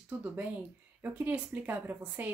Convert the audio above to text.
Tudo bem? Eu queria explicar para vocês.